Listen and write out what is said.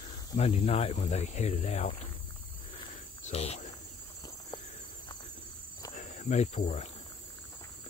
Monday night when they headed out. So made for a